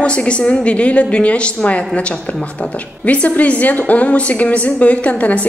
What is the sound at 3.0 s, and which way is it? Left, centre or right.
A woman's voice, left.